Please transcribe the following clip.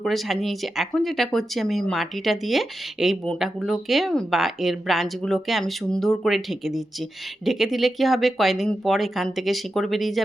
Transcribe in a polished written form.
করে সাজিয়ে নিয়েছি। এখন যেটা করছি, আমি মাটিটা দিয়ে এই বোঁটাগুলোকে বা এর ব্রাঞ্চগুলোকে আমি সুন্দর করে ঢেকে দিচ্ছি। ঢেকে দিলে কী হবে, কয়েকদিন পর এখান থেকে শিকড় বেরিয়ে যাবে।